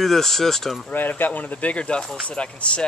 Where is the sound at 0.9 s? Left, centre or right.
Left; by 2.8 s centre.